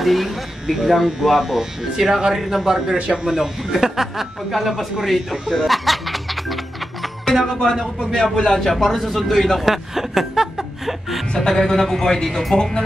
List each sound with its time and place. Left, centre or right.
0.0 s speech: centre
5.0 s music: centre
7.8 s a man's voice: centre
8.2 s speech: left
8.5 s a man's voice: centre
9.7 s speech: centre
11.5 s a man's voice: centre
12.5 s speech: left